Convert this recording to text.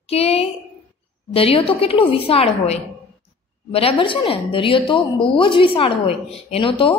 કે દરિયો તો કેટલો વિશાળ હોય, બરાબર છે ને? દરિયો તો બહુ જ વિશાળ હોય, એનો તો.